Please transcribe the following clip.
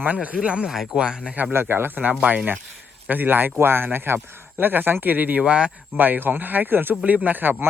มันก็คือล้ำหลายกว่านะครับแล้วก็ลักษณะใบเนี่ยก็สิหลายกว่านะครับ แล้วก็สังเกตดีๆว่าใบของท้ายเขื่อนซุปเปอร์ลิฟนะครับ